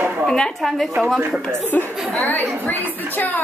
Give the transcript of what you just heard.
And that time they fell on purpose. All right, three's the charm.